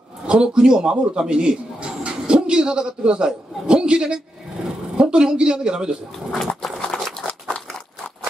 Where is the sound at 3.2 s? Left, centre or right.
Right.